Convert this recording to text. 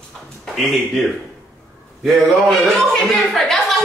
It hit different. Yeah, go on. It do hit different. That's why.